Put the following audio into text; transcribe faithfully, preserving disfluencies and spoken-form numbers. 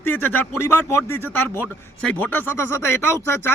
দিয়েছে, যার পরিবার ভোট দিয়েছে, তার ভোট, সেই ভোটের সাথে সাথে এটাও চায়।